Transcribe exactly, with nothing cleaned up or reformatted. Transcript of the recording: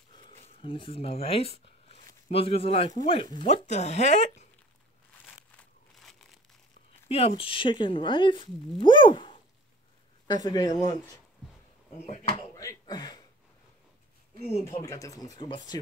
And this is my rice. Most girls are like, wait, what the heck? You have chicken rice? Woo! That's a great lunch. Oh my god, all right. Mm, probably got this from the school bus too.